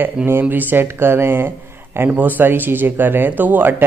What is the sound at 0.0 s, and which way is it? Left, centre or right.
Speech, right.